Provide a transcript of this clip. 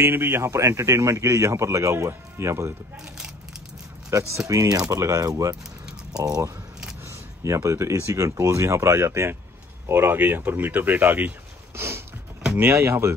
Screen भी यहाँ पर एंटरटेनमेंट के लिए यहाँ पर लगा हुआ है, यहाँ पर देखो टच स्क्रीन यहाँ पर लगाया हुआ है। और यहाँ पर देखो एसी कंट्रोल्स यहाँ पर आ जाते हैं। और आगे यहाँ पर मीटर प्लेट आ गई नया। यहाँ पर।